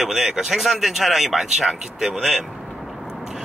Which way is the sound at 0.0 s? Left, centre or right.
Centre.